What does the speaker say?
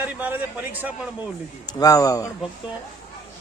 મહારાજે પરીક્ષા પણ બહુ લીધી. વાહ વાહ વાહ. પણ ભક્તો.